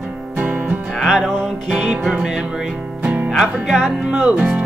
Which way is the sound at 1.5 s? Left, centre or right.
Centre.